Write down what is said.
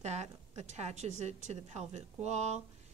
That attaches it to the pelvic wall.